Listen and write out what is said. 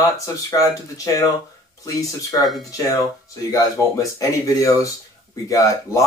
Not subscribed to the channel, please subscribe to the channel so you guys won't miss any videos. We got lots.